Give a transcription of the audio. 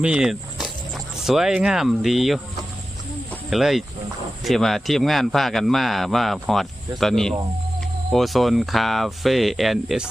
มีสวยงามดีอยู่ ก็เลย ที่มาทีมงานพากันมาว่าฮอดตอนนี้ โอโซนคาเฟ่แอนด์